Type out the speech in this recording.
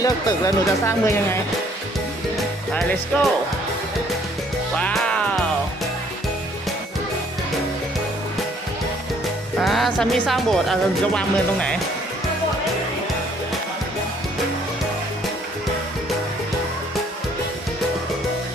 เลือกตึกแล้วหนูจะสร้างเมืองยังไง ไป let's go ว้าว ซามี่สร้างโบสถ์อ่ะเราจะวางเมืองตรงไหน